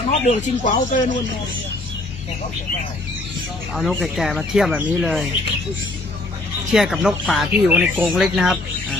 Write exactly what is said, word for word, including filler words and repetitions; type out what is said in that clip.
Nó được chim quá ok luôn. เอานกแก่ๆมาเทียบแบบนี้เลย เทียบกับนกป่าที่อยู่ในกรงเล็กนะครับ